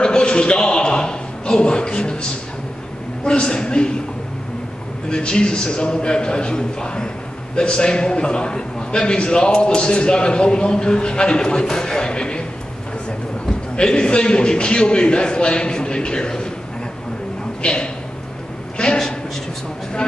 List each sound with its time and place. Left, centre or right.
0.0 s a sound: left
3.3 s a man's voice: left
5.1 s a man's voice: left
13.7 s a man's voice: left
17.6 s a man's voice: left